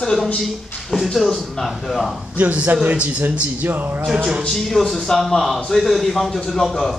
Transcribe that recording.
这个东西，我觉得这有什么难的啊？ 63等于几乘几就好了。就9763嘛，所以这个地方就是 log。